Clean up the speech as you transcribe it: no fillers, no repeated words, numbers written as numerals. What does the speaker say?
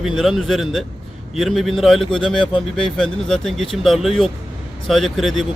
Bin liranın üzerinde. 20 bin lira aylık ödeme yapan bir beyefendinin zaten geçim darlığı yok. Sadece kredi bu.